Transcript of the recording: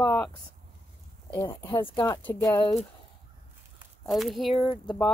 Box, it has got to go over here. The